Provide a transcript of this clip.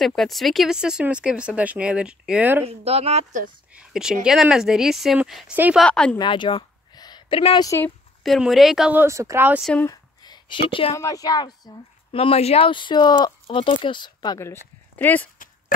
Taip kad sveiki visi, su jumis kaip visada aš Neil ir Donatas. Ir šiandieną mes darysim seifą ant medžio. Pirmiausiai, pirmų reikalų sukrausim šičia Nuo mažiausio. Nuo mažiausio va tokius pagalius. 3.